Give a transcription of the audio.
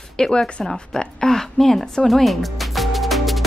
It works enough, but ah, man, that's so annoying.